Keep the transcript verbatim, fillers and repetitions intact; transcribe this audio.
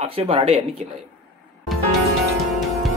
अक्षय भराडे यांनी केलं आहे.